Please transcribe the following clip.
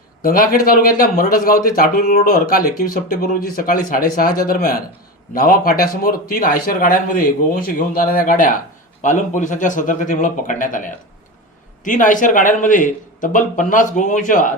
गंगाखेड तालुक्यातल्या मरडसगाव ते चाटोरी रोडवर काल 21 सप्टेंबर रोजी सकाळी 6:30च्या दरम्यान नावा फाट्यासमोर तीन आयशर गाड्यांमध्ये गोवंश घेऊन जाणाऱ्या गाड्या पालम पोलिसांच्या सतर्कतेमुळे पकडण्यात आल्या. तीन आयशर गाड्यांमध्ये तब्बल 50 गोवंश.